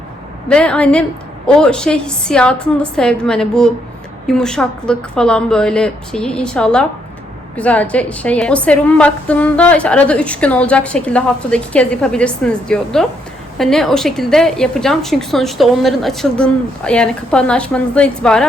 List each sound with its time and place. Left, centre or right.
0.4 s a woman's voice: centre